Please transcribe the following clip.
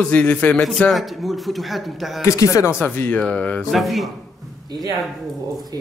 Il est fait médecin. الفتوحات نتاع Qu'est-ce qu'il fait dans sa vie? La vie. Il est un ouvrier.